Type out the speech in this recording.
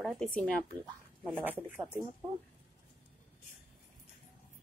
है, तो इसी में आप मैं लगा के दिखाती हूँ आपको।